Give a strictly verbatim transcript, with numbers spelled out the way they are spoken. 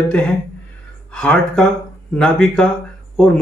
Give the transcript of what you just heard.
लेते हैं। हार्ट का, नाभि का और।